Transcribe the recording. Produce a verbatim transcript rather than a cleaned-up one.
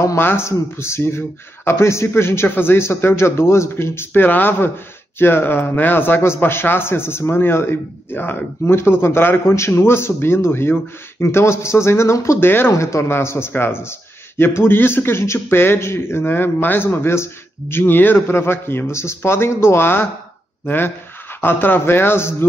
O máximo possível. A princípio a gente ia fazer isso até o dia doze, porque a gente esperava que a, a, né, as águas baixassem essa semana e, a, e a, muito pelo contrário, continua subindo o rio. Então as pessoas ainda não puderam retornar às suas casas. E é por isso que a gente pede, né, mais uma vez, dinheiro para a vaquinha. Vocês podem doar, né, através do